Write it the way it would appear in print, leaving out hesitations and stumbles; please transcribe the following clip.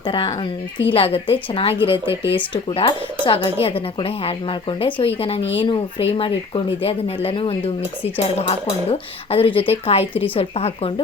ಥರ ಫೀಲ್ ಆಗುತ್ತೆ, ಚೆನ್ನಾಗಿರುತ್ತೆ ಟೇಸ್ಟು ಕೂಡ. ಸೊ ಹಾಗಾಗಿ ಅದನ್ನು ಕೂಡ ಆ್ಯಡ್ ಮಾಡಿಕೊಂಡೆ. ಸೊ ಈಗ ನಾನು ಏನು ಫ್ರೈ ಮಾಡಿ ಇಟ್ಕೊಂಡಿದ್ದೆ, ಅದನ್ನೆಲ್ಲನೂ ಒಂದು ಮಿಕ್ಸಿ ಜಾರ್ಗೆ ಹಾಕ್ಕೊಂಡು, ಅದ್ರ ಜೊತೆ ಕಾಯಿ ತುರಿ ಸ್ವಲ್ಪ ಹಾಕ್ಕೊಂಡು.